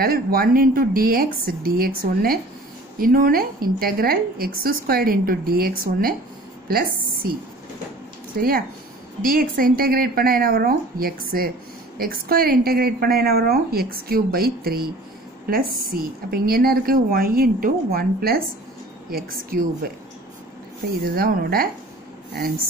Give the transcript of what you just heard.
1 into dx dx ஒன்று, இன்னொன்று integral x squared into dx ஒன்று ப்ளஸ் சி. சரியா? டிஎக்ஸ் இன்டெகிரேட் பண்ணால் என்ன வரும்? X. X square integrate பண்ணால் என்ன வரும்? X cube by 3 plus c. அப்போ இங்கே என்ன இருக்குது? Y into 1 plus x cube. இப்போ இதுதான் உன்னோட ஆன்சர்.